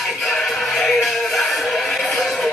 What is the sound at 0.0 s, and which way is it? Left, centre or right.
Music, centre.